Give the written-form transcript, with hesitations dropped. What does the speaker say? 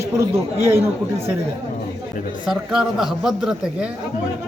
ಪುರದ್ದು ಈ 500 ಕೋಟಿ ಸೇರಿದೆ. ಸರ್ಕಾರದ ಅಭದ್ರತೆಗೆ.